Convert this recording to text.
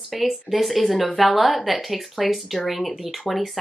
Space. This is a novella that takes place during the 22nd